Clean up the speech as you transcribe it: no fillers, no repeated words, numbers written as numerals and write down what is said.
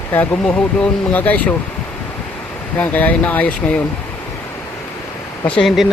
Kaya gumuho doon mga guys, oh. Yan, kaya inaayos ngayon. Kasi hindi na